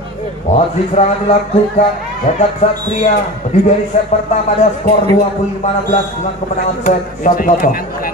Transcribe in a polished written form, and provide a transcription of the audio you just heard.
Masih serangan dilakukan Jagat Satria menyudahi set pertama dengan skor 25-16 dengan kemenangan set 1-0.